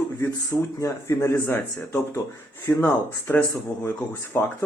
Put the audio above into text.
Відсутня фіналізація, тобто фінал стресового якогось фактору.